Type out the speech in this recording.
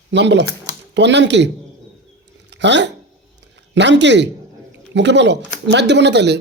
নাম বলো, তোমার নাম কি? হ্যাঁ, নাম কি? মুখে বলো, মার দেবো না তাহলে।